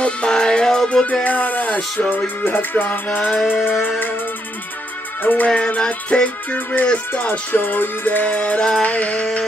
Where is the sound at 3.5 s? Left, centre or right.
Left.